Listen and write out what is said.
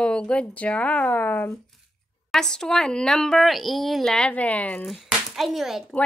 Good job. Last one, number 11. I knew it. What?